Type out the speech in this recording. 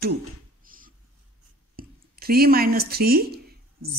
2. 3 minus 3,